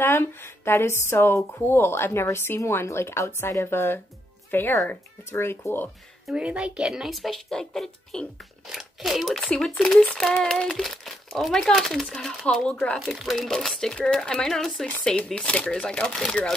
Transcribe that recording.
Them. That is so cool. I've never seen one like outside of a fair. It's really cool. I really like it, and I especially like that it's pink. Okay, let's see what's in this bag. Oh my gosh, and it's got a holographic rainbow sticker. I might honestly save these stickers. Like, I'll figure out.